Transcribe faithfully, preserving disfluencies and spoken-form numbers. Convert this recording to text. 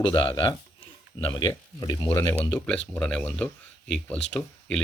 ಕೂಡಿದಾಗ ನಮಗೆ ನೋಡಿ, ಮೂರನೇ ಒಂದು ಪ್ಲಸ್ ಮೂರನೇ ಒಂದು ಈಕ್ವಲ್ಸ್ ಟು ಇಲ್ಲಿ.